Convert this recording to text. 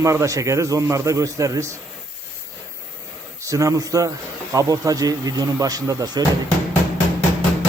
Onları da çekeriz, onları da gösteririz. Sinan Usta kaportacı, videonun başında da söyledik.